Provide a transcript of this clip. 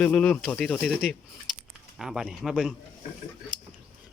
ลืม โทษที โทษที โทษที บาดนี้มาเบิ่ง